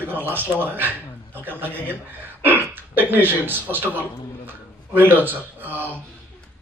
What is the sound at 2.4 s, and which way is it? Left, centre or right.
Hiccup, right.